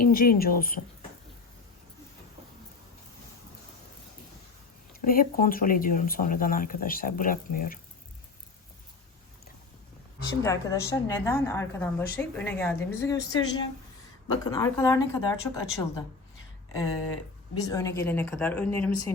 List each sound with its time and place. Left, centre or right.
0.0 s speech: left
4.9 s speech: left
10.4 s a woman's voice: centre